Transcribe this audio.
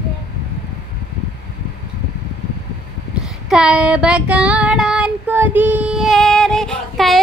കഅബ കാണാൻ കൊതിയേറെ.